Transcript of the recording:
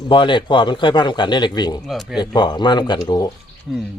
บ่เลขพ่อมันเคยมานำกันได้เลขวิ่ง เออ เลขพ่อมานำกันดู อืม